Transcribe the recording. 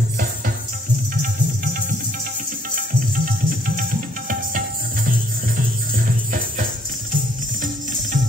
(no speech)